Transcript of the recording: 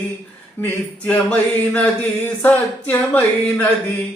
నిత్యమైనది సత్యమైనది.